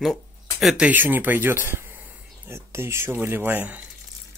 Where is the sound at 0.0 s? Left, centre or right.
Centre.